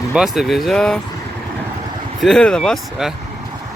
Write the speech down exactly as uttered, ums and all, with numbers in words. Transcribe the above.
Bas dibêje. Frene de bas.